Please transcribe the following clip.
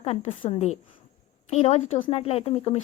కనిపిస్తుంది. ఈరోజు చూసినట్లయితే మీకు మీ